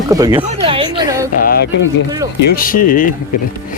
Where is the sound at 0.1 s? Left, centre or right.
Centre.